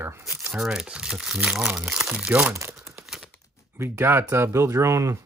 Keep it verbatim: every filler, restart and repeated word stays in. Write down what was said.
All right, let's move on. Let's keep going. We got uh, build your own.